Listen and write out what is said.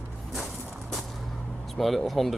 It's my little Honda